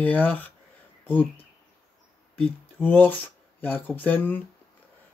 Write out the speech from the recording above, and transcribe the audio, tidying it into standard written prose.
Bittorf Jacobsen.